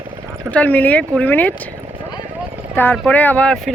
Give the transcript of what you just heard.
Total মিলিয়ে 20 minute. তারপরে আবার ফিরে।